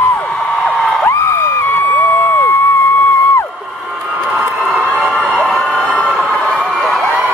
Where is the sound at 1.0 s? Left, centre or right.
Left.